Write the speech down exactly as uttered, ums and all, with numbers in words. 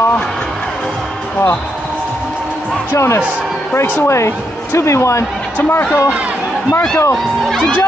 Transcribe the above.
Oh. Jonas breaks away. two v one to Marco. Marco to Jonas.